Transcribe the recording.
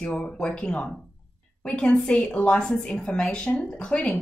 you're working on. We can see license information, including